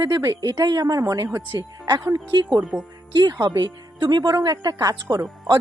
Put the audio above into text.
দেবে এটাই আমার মনে হচ্ছে। এখন কি করব, কি হবে? তুমি বরং একটা কাজ করো।